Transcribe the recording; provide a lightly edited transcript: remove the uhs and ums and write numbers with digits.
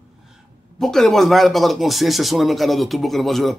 Boca Nervosa na área, Pagode Consciência, sou no meu canal do YouTube, Boca Nervosa.